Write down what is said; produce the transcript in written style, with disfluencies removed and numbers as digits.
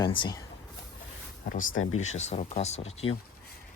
Росте більше 40 сортів.